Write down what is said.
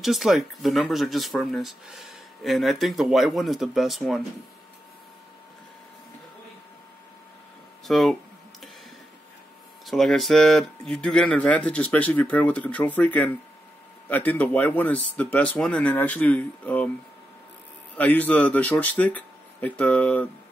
Just like the numbers are just firmness, and I think the white one is the best one. So like I said, you do get an advantage, especially if you pair with the KontrolFreek, and I think the white one is the best one. And then actually, I use the short stick, like the